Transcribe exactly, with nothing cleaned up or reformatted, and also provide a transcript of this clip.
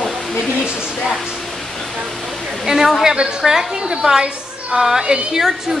Maybe he suspects. And they'll have a tracking device uh, adhered to.